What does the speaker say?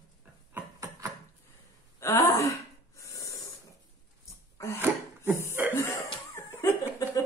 Ah.